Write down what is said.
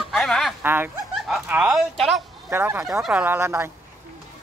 Em hả? À. Ở Châu Đốc. Châu Đốc hả? Châu Đốc lên đây.